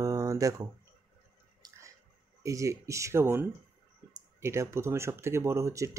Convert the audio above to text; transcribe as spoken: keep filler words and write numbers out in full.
দেখো, এই যে ইস্কাবন, এটা প্রথমে সবথেকে বড় হচ্ছে।